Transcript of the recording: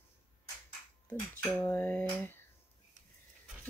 The joy.